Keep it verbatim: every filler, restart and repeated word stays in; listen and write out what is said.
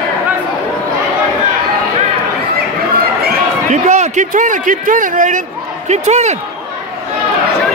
Keep going, keep turning, keep turning, Raiden. Keep turning.